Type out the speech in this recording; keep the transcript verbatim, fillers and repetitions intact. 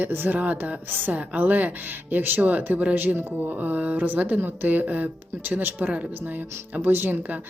Зрада, все. Але якщо ти береш жінку е, розведену, ти е, чиниш перелюб з нею. Або жінка.